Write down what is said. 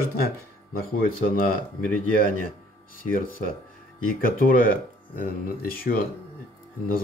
Находится на меридиане сердца и которая еще